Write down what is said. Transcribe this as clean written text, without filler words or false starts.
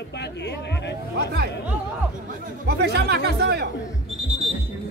Paguei, velho. Vai atrás. Pode fechar a marcação aí, ó.